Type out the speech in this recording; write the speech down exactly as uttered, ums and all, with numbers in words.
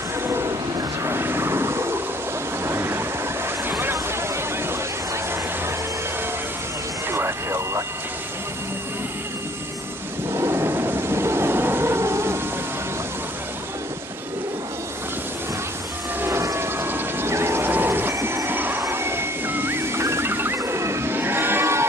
Do I feel lucky?